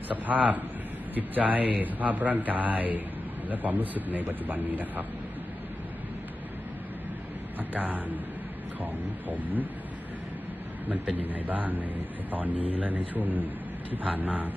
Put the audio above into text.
สภาพจิตใจ สภาพร่างกาย และความรู้สึกในปัจจุบันนี้นะครับ อาการของผม มันเป็นยังไงบ้างในตอนนี้และในช่วงที่ผ่านมา